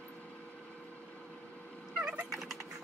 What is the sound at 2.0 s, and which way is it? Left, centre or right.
Turkey, right.